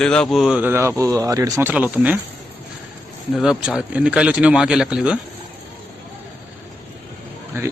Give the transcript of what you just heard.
దాదాపు 6-7 సంవత్సరాలు అవుతుంది. దాదాపు ఎన్ని కాయలు వచ్చినాయో మాకే లెక్కలేదు. అది.